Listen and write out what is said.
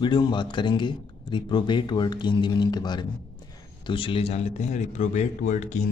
Video में बात करेंगे रिप्रोबेट वर्ड की हिंदी मीनिंग के बारे में। तो चलिए जान लेते हैं रिप्रोबेट वर्ड की हिंदी।